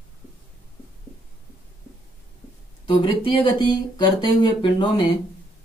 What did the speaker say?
तो वृत्तीय गति करते हुए पिंडों में